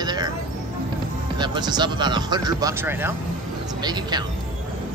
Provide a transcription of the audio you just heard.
There. And that puts us up about $100 right now. Let's make it count.